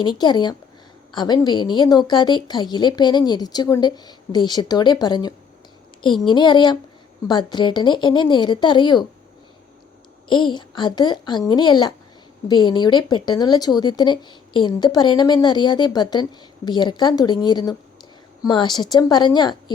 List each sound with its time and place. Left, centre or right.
0.0 s speech: centre
10.2 s speech: centre